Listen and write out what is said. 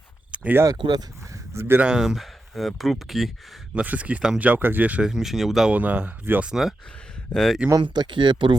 Ja akurat zbierałem próbki na wszystkich tam działkach, gdzie jeszcze mi się nie udało na wiosnę. I mam takie porównanie.